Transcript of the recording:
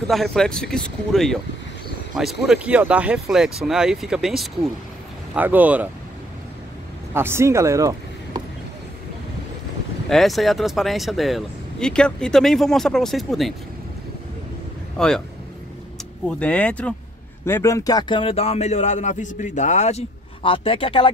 Dá reflexo fica escuro aí, ó. Mas por aqui, ó, dá reflexo, né? Aí fica bem escuro. Agora, assim, galera, ó. Essa aí é a transparência dela. E também vou mostrar pra vocês por dentro. Olha, ó. Por dentro. Lembrando que a câmera dá uma melhorada na visibilidade. Até que aquela